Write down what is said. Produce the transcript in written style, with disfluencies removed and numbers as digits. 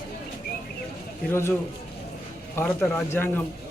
ఈరోజు భారత రాజ్యాంగం.